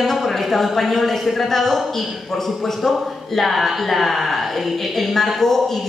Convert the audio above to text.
Por el Estado español este tratado y, por supuesto, el marco.